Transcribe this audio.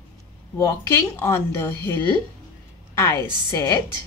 Walking on the hill, I said.